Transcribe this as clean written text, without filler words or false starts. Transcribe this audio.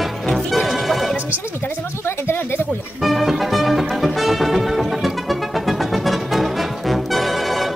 En fin de 2004, en las Universidades Mexicanas de 2004, entre el 3 de julio.